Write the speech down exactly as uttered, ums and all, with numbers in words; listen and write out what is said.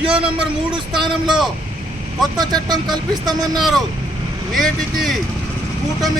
GO number మూడు స్థానంలో కొత్త చట్టం కల్పిస్తామన్నారు. నేటికి కూటమి.